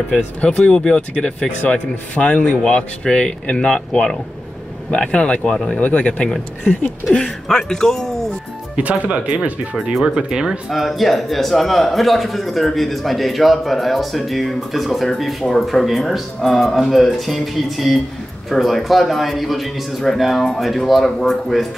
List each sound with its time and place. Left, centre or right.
0.1 s speech: left
5.8 s speech: left
7.2 s speech: centre
8.7 s speech: right
10.0 s speech: centre
10.7 s a man's voice: centre